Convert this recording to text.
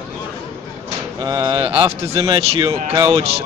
After the match, your coach